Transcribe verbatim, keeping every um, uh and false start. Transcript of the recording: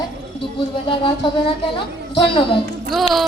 দুপুরবেলা রাত হবে না কেন? ধন্যবাদ।